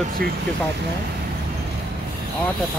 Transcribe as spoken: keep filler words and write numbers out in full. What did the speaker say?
Seat के साथ में आठ।